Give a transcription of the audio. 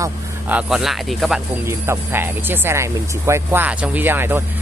Còn lại thì các bạn cùng nhìn tổng thể cái chiếc xe này, mình chỉ quay qua ở trong video này thôi.